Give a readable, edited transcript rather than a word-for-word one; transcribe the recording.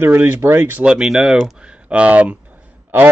Either of these breaks, let me know. I